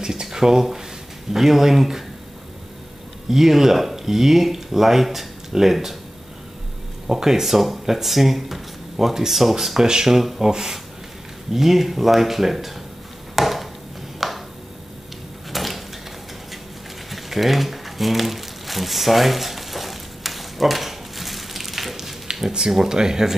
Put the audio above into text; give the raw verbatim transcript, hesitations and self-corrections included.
It called Yealink Yeelight L E D. Okay, so let's see what is so special of Yeelight L E D. Okay, in inside, up. Let's see what I have.